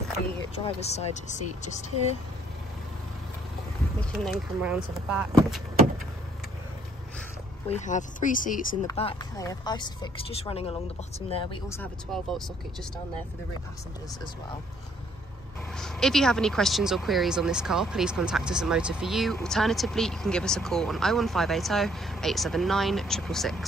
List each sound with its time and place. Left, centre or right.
0.7 s speech: left
4.0 s speech: centre
7.6 s speech: left
8.8 s speech: centre
11.7 s speech: centre
15.7 s speech: centre